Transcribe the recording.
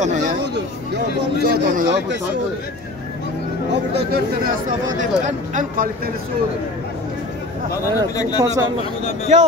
Ya bu güzel dana ya bu tabii. Ha burada dört tane esnafa değil, en kalitelisi odur. Evet, bu pazarlık. Ya.